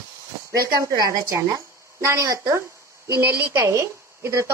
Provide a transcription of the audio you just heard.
Welcome to Radha channel. ನಾನಿವತ್ತು ಈ ನೆಲ್ಲಿಕಾಯಿ ಇದ್ರ.